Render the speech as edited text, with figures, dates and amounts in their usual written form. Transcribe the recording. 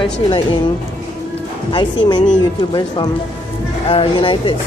Especially like in, I see many YouTubers from United.